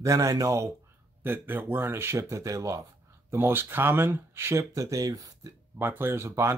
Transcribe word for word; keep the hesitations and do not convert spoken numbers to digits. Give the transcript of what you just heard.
Then I know that, that we're in a ship that they love. The most common ship that they've my players have bonded.